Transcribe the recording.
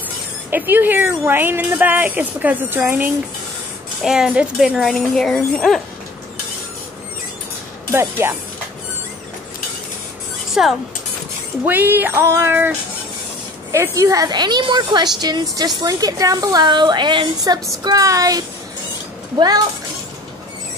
If you hear rain in the back, it's because it's raining. And it's been raining here. But yeah. So, if you have any more questions, just link it down below and subscribe. Well,